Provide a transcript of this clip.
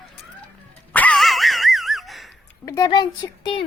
Bir de ben çıktım.